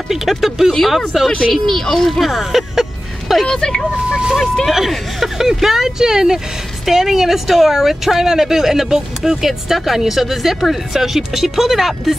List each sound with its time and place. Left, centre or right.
0.1 s speech: centre
3.4 s speech: centre
4.1 s speech: right
4.6 s speech: centre